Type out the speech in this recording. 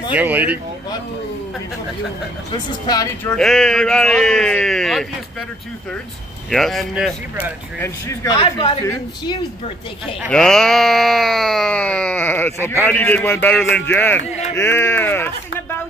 Yo, lady. This is Patty George. Hey, Patty. Obvious better 2/3. Yes. And she brought a tree. And she's got a tree I bought an too. infused birthday cake. Ah, so Patty did one better than Jen. Yeah. Nothing about